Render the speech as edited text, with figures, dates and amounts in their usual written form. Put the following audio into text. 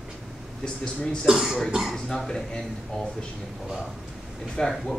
This marine sanctuary is not going to end all fishing in Palau. In fact, what